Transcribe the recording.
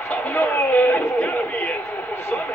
No! That's gotta be it.